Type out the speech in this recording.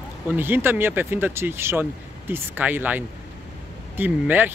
Und hinter mir befindet sich schon die Skyline, die